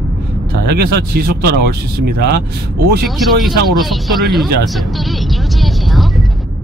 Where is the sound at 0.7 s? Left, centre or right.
Right.